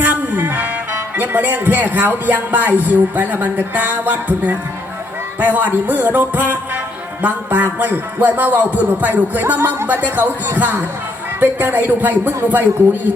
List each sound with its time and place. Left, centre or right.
0.0 s music: right
1.1 s speech: right